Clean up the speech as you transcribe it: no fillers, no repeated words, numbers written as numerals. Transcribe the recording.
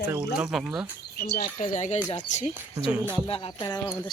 উঠলাম আমরা। আমরা একটা জায়গায় যাচ্ছি, চলুন আমরা আপনারাও আমাদের।